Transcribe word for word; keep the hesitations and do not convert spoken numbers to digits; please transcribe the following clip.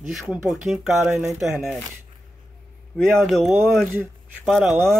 Disco um pouquinho caro aí na internet. We Are The World, Os Paralamas.